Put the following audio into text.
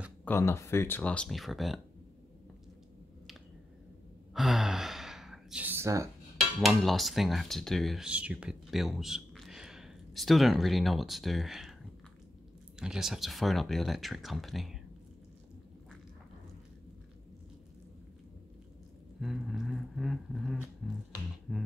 I've got enough food to last me for a bit. Just that one last thing I have to do, stupid bills. Still don't really know what to do. I guess I have to phone up the electric company.